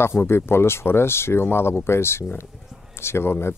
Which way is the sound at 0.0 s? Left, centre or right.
Left.